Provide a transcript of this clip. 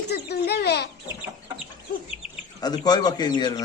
Tuttum değil mi? Hadi koy bakayım yerine.